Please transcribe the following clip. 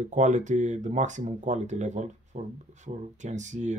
Quality, the maximum quality level for CanSee.